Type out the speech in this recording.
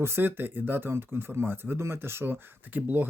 Просити і дати вам таку інформацію. Ви думаєте, що такі блогери.